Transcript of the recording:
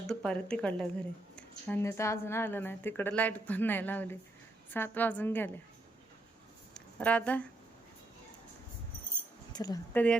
दुपारी तिकडल्या घरी आणि तर अजून आलं नाही. तिकडं लाईट पण नाही लावली. 7 वाजून गेले. राधा, चला कधी.